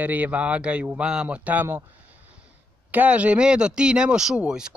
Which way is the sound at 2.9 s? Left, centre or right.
Centre.